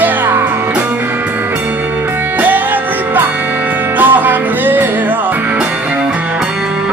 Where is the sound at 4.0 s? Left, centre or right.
Right.